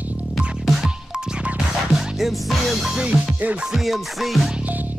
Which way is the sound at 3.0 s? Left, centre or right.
Right.